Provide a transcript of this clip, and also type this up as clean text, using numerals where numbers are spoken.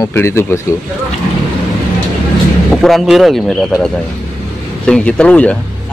Mobil itu, bosku. Ukuran piro iki rata-rata? Sing iki telu ya.